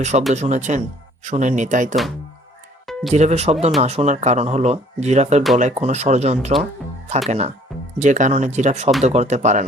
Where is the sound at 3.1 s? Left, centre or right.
Right.